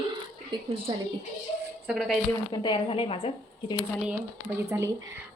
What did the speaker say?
किती खुश झाली ती. सगळं काही जेवण पण तयार झालं आहे माझं. खिचडी झाली आहे, भजी झाली.